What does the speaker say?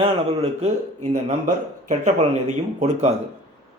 நபர்களுக்கு இந்த நம்பர் கெட்ட பலன் எதையும் கொடுக்காது.